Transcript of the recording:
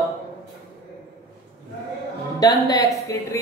Done the excretory.